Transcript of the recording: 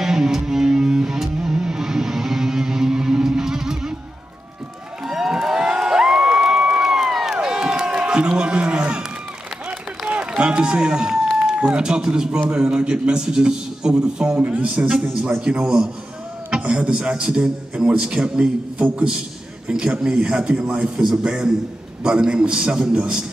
You know what, man? I have to say, when I talk to this brother and I get messages over the phone and he says things like, you know, I had this accident and what's kept me focused and kept me happy in life is a band by the name of Sevendust.